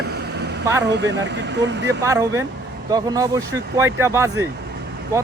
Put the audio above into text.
পার হবেন আর কি, টোল দিয়ে পার হবেন, তখন অবশ্যই কয়টা বাজে।